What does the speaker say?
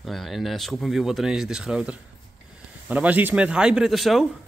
Nou ja, en schroepenwiel wat erin zit is groter. Maar dat was iets met hybrid of zo.